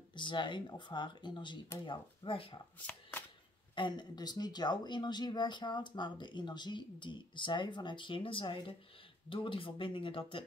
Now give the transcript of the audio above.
Zijn of haar energie bij jou weghaalt. En dus niet jouw energie weghaalt, maar de energie die zij vanuit gene zijde, door die verbindingen dat dit